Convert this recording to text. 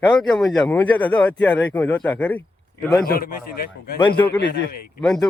કેમ કે મુંજા મુંજા તો જો હથિયાર રાખ્યું, જોતા ખરી. બંદૂકડી છે, બંદૂક.